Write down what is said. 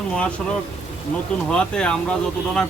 মহাসড়ক নতুন হওয়াতে আমরা যতটা না।